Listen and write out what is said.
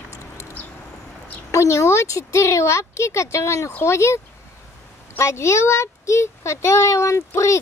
У него 4 лапки, которые он ходит, а 2 лапки, которые он прыгает.